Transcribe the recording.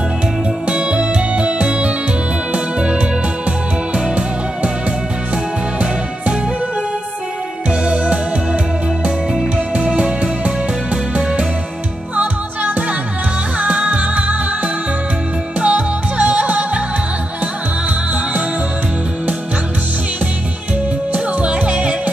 어쩌다가 어쩌다가 당신을 좋아했.